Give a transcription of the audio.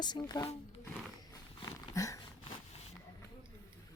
Малесенька.